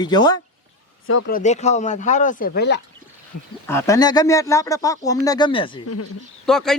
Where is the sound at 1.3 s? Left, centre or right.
Left.